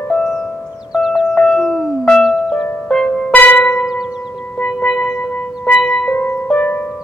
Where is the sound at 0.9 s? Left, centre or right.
Centre.